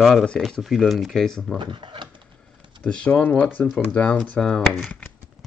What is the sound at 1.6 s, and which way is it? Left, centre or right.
Speech, right.